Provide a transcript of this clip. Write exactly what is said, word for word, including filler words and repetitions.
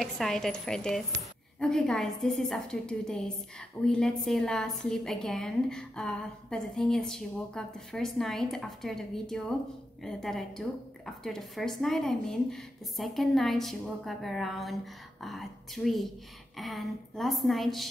Excited for this. Okay guys, this is after two days. We let Sela sleep again, uh, but the thing is she woke up the first night after the video uh, that I took. After the first night, I mean, the second night she woke up around uh, three, and last night she